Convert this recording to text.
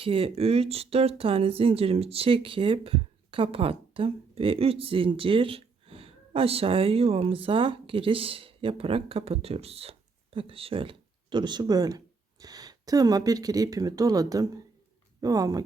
2, 3, 4 tane zincirimi çekip kapattım ve 3 zincir aşağıya yuvamıza giriş yaparak kapatıyoruz. Bakın şöyle duruşu böyle. Tığıma bir kere ipimi doladım. Yuvama.